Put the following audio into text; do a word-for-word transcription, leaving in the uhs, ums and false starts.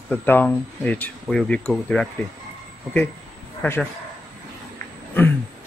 Down it will be go directly. OK，开始。